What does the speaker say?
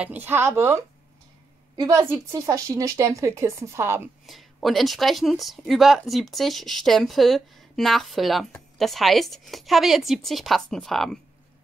Ich habe über 70 verschiedene Stempelkissenfarben und entsprechend über 70 Stempel-Nachfüller. Das heißt, ich habe jetzt 70 Pastenfarben.